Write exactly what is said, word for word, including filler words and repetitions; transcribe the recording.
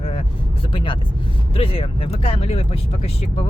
е, зупинятись. Друзі, вмикаємо лівий показчик.